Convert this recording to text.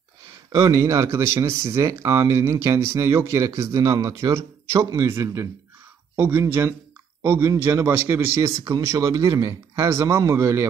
Örneğin arkadaşınız size amirinin kendisine yok yere kızdığını anlatıyor. Çok mu üzüldün? O gün canı başka bir şeye sıkılmış olabilir mi? Her zaman mı böyle